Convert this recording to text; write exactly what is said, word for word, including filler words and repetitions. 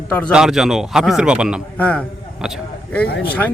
Tarzan. টারজানো হাফিজের বাবার নাম। হ্যাঁ। আচ্ছা। এই শাহিন।